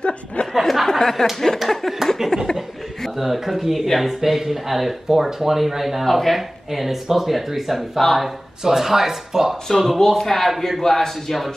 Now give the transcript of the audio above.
The cookie is baking at a 420 right now. Okay. And it's supposed to be at 375. So it's high as fuck. So the wolf hat, weird glasses, yellow.